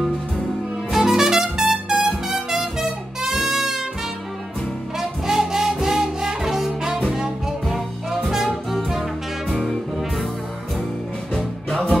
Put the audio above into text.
Now.